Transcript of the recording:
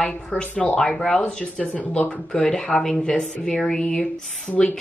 My personal eyebrows just doesn't look good having this very sleek